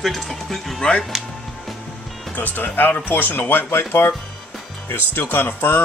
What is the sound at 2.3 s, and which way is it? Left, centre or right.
Speech, left.